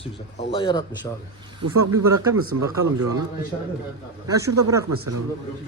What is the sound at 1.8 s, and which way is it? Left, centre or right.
Speech, right.